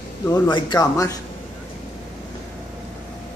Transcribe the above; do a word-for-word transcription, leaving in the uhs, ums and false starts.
No, no hay camas.